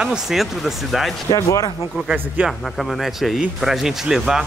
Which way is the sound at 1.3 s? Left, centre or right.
Left.